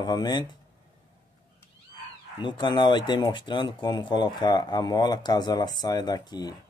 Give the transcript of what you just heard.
Novamente. No canal aí tem mostrando como colocar a mola caso ela saia daqui.